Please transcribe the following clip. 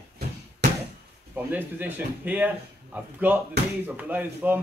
From this position here, I've got the knees or below the bum.